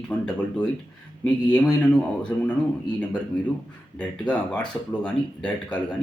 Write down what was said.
1228. మీకు ఏమైనాను అవసరం ఉన్నను ఈ నెంబర్కి మీరు డైరెక్ట్గా వాట్సాప్లో కానీ డైరెక్ట్ కాల్ కానీ.